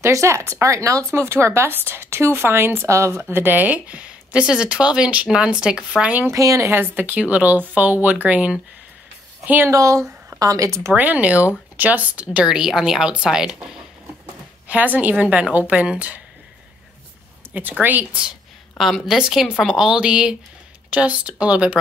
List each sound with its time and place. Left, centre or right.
0.0 s speech: right; by 6.2 s centre
6.3 s speech: right
6.7 s a woman's voice: right
9.7 s speech: right
11.0 s a woman's voice: right
12.4 s a woman's voice: centre
14.7 s a woman's voice: right
17.6 s a woman's voice: right
18.8 s a woman's voice: centre